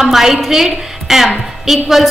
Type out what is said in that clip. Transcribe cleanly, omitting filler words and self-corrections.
My thread m equals.